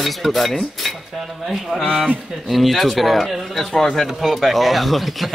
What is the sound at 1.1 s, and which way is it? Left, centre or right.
Speech, centre.